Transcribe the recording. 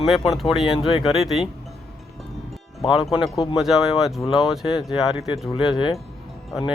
અમે પણ થોડી એન્જોય કરી હતી. બાળકોને ખૂબ મજા આવે એવા ઝૂલાઓ છે, જે આ રીતે ઝૂલે છે અને.